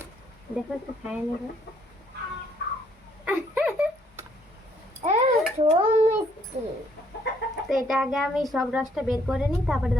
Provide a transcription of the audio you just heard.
দেখো একটু খাইয়ে নিব। তো এটা আগে আমি সব রসটা বের করে নিই, তারপরে।